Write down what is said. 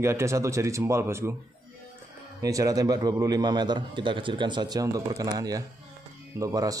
Nggak ada satu jari jempol bosku. Ini jarak tembak 25 meter, kita kecilkan saja untuk perkenaan ya. Untuk para